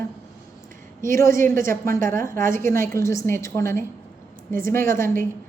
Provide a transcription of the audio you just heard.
ఈరోజు ఏంటో చెప్పమంటారా? రాజకీయ నాయకులను చూసి నేర్చుకోండి అని. నిజమే కదండి.